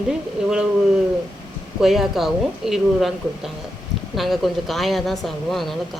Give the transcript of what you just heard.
இவ்வளவு கொய்யாக்காவும் 20 ரூபான்னு கொடுத்தாங்க. நாங்கள் கொஞ்சம் காயாக தான் சாப்பிடுவோம், அதனால்.